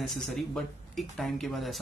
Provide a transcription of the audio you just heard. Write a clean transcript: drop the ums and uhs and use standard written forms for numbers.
Necessary, but एक time के बाद ऐसा।